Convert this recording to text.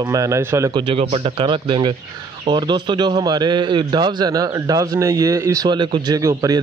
मैं ना इस वाले कुज्जे के ऊपर ढक्कन रख देंगे। और दोस्तों जो हमारे डव्स है ना, डव्स ने ये इस वाले कुज्जे के ऊपर ये।